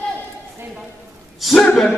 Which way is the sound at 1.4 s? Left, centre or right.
Centre.